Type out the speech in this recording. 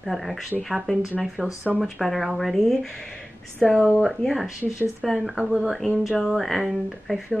That actually happened, and I feel so much better already. So yeah, she's just been a little angel, and I feel